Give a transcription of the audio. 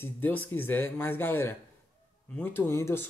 Se Deus quiser. Mas galera, muito lindo.